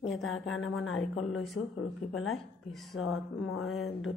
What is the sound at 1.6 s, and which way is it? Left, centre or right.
Speech, left.